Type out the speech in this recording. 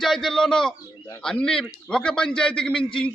పంచాయతీల్లోనూ అన్ని ఒక పంచాయతీకి మించి.